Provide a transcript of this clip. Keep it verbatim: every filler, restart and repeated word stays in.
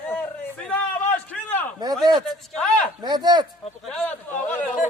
Sina baş kira. Medet. Ha? Medet. Evet.